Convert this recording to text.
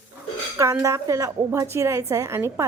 कांदा आपल्याला उभा चिरायचा आहे आणि.